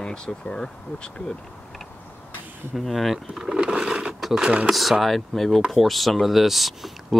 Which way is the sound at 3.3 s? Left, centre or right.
Centre.